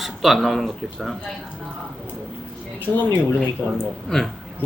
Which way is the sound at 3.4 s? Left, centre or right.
Centre.